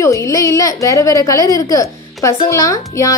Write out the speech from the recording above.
இல்ல இல்ல, வேற வேற கலர் இருக்கு. பசங்களா, யார்?